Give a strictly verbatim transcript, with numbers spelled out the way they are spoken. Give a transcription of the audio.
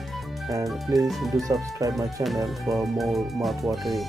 And please do subscribe my channel for more mouth-watering.